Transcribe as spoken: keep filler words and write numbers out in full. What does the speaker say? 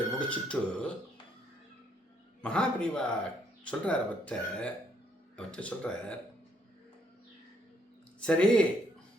முடிச்சுட்டு மகாபெரியவா சொல்கிறார் அவற்றை அவற்றை சொல்கிறார், சரி.